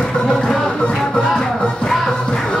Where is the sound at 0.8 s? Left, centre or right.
Left.